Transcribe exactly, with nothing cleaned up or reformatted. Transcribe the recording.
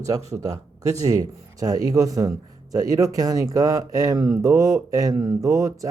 짝수다. 그지? 자, 이것은 자, 이렇게 하니까 M도 N도.